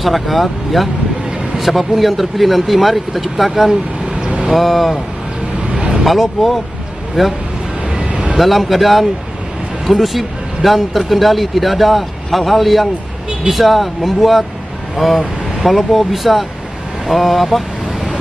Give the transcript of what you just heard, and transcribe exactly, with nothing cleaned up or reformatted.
Masyarakat ya, siapapun yang terpilih nanti, mari kita ciptakan uh, Palopo ya dalam keadaan kondusif dan terkendali, tidak ada hal-hal yang bisa membuat uh, Palopo bisa uh, apa?